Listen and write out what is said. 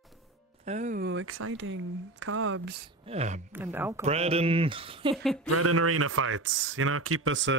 Oh, exciting. Carbs. Yeah. And alcohol. Bread and arena fights. You know, keep us